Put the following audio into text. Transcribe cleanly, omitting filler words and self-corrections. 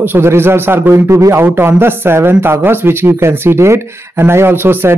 So the results are going to be out on the 7th August, which you can see date. And I also said